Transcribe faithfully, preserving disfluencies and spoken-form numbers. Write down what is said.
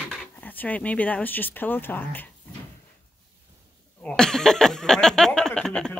That's right. Maybe that was just pillow talk. Oh, with the right woman, it could be pillow.